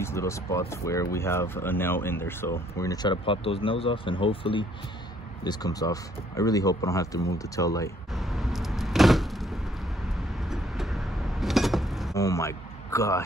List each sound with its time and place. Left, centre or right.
0.0 s speech: centre
8.1 s vehicle: centre
10.4 s a sound: centre
12.1 s speech: centre